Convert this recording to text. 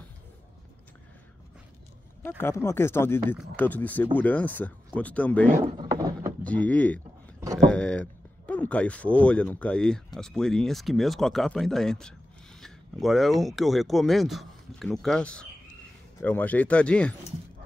A capa é uma questão tanto de segurança, quanto também de para não cair folha, não cair as poeirinhas, que mesmo com a capa ainda entra. Agora o que eu recomendo, aqui no caso, é uma ajeitadinha.